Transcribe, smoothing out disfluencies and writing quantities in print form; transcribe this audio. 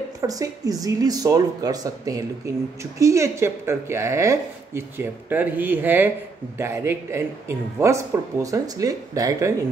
Method से easily solve कर सकते हैं। लेकिन चूंकि ये चैप्टर क्या है, ये चैप्टर ही है direct and inverse proportion, इसलिए डायरेक्ट एंड।